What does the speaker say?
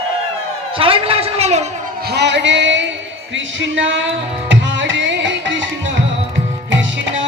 সবাই মিলে আমার সঙ্গে বলুন, হরে কৃষ্ণ হরে কৃষ্ণ কৃষ্ণ।